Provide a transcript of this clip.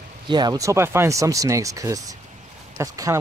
Yeah, let's hope I find some snakes, because that's kind of